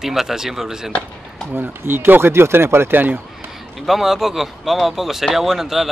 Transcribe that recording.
Timba está siempre presente. Bueno, ¿y qué objetivos tenés para este año? Y vamos de a poco, vamos a poco. Sería bueno entrar.